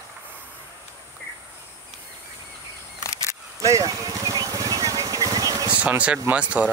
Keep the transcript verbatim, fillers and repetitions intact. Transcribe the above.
नहीं है। सनसेट मस्त हो रहा।